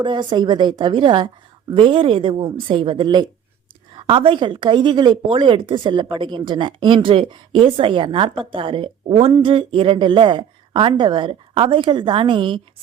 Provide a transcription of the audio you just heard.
செய்வதை தவிர வேறு எதுவும் செய்வதில்லை. அவைகள் கைதிகளைப் போல எடுத்து செல்லப்படுகின்றன என்று ஏசாயா 46:1-2 ஆண்டவர் அவைகள் தானே.